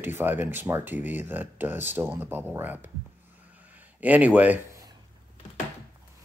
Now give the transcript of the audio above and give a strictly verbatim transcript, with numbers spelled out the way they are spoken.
fifty-five inch smart T V that uh, is still in the bubble wrap. Anyway.